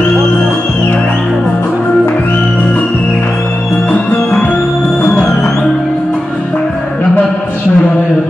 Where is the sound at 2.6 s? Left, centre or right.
Centre.